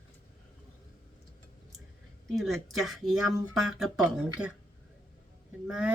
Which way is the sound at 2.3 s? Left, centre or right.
Centre.